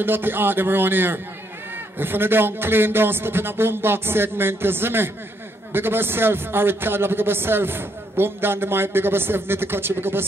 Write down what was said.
Dirty art them around here. If you don't clean, don't step in a boombox segment, you see me? Big up yourself, Ari Toddler, big up yourself. Boom down the mic, big up yourself, Nitty Kutchie, big up yourself.